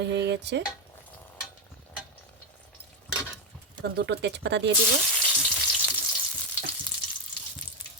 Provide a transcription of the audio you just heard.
হয়ে গেছে। এখন দুটো তেজপাতা দিয়ে দিব।